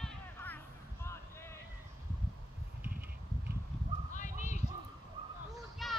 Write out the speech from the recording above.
Hai, Mișu!